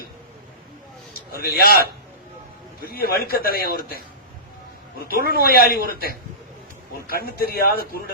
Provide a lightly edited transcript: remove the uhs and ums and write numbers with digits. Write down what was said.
அவர்கள் யார்? பெரிய வழுக்க தலையன் ஒருத்தன், ஒரு தொழுநோயாளி ஒருத்தன், ஒரு கண்ணு தெரியாத குருடன்.